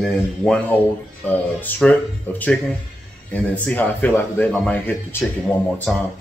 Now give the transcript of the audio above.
Then one whole strip of chicken, and then see how I feel after that. And I might hit the chicken one more time.